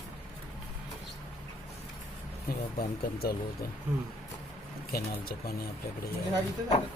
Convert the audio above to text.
हे बघा, बांधकाम चालू होतं. कॅनलचं पाणी आपल्याकडे यावं.